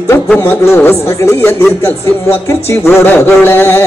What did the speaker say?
ಒಬ್ಬ ಮಗಳು ಸಗಣಿಯ ನೀರ್ ಕಲ್ಸಿ ಕಿರ್ಚಿ ಓಡೋಗೋಳೆ.